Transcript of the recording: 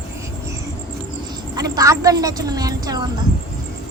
అని పాత బండి వచ్చిన మేన ఉందా?